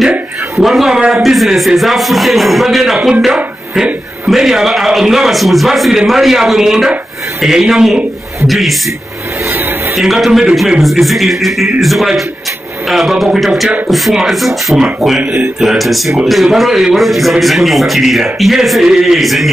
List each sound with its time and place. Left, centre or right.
0.6 s a man's voice: centre
9.5 s a sound: right
9.9 s a man's voice: centre